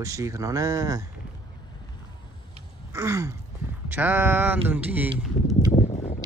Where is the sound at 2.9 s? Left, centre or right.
Centre.